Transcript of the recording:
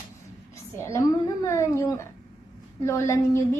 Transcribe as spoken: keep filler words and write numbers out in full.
Kasi alam mo naman, yung lola ninyo.